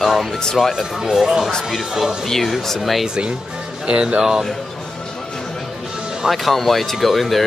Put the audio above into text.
It's right at the wharf, it looks beautiful, the view is amazing, and I can't wait to go in there.